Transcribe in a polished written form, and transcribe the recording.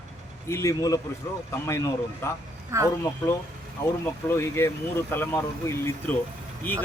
ಇಲ್ಲಿ ಮೂಲ ಪುರುಷರು ತಮ್ಮಯ್ಯನವರು ಅಂತ. ಅವ್ರ ಮಕ್ಕಳು, ಅವ್ರ ಮಕ್ಕಳು, ಹೀಗೆ ಮೂರು ತಲೆಮಾರುವರೆಗೂ ಇಲ್ಲಿದ್ದರು. ಈಗ.